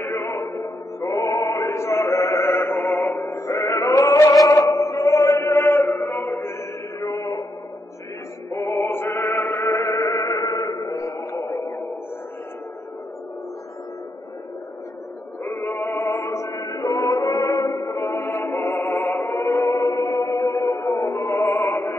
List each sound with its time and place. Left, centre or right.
0.0 s music: left
4.5 s a sound: left
4.8 s chant: left
7.1 s a sound: left
8.6 s music: left
16.1 s music: left